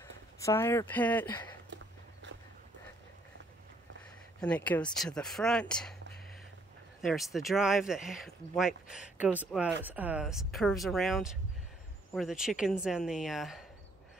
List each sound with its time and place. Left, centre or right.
0.4 s speech: centre
1.7 s a sound: right
4.4 s speech: centre
7.0 s speech: centre